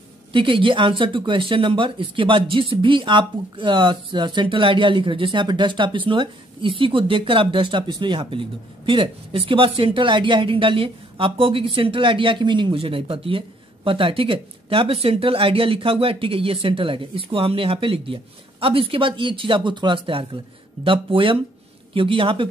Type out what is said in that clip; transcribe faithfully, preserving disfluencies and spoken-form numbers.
ठीक है, ये answer to question number. इसके बाद जिस भी आप सेंट्रल आइडिया लिख रहे हो, जैसे यहाँ पे dust of snow है, इसी को देखकर आप dust of snow यहाँ पे लिख दो। फिर है इसके बाद central idea heading डालिए। आप कहोगे कि सेंट्रल आइडिया की मीनिंग मुझे नहीं पती है, पता है, ठीक है। तो यहाँ पे सेंट्रल आइडिया लिखा हुआ है, ठीक है, ये सेंट्रल आइडिया इसको हमने यहाँ पे लिख दिया। अब इसके बाद एक चीज आपको थोड़ा सा तैयार करना, the poem, क्योंकि यहाँ पे।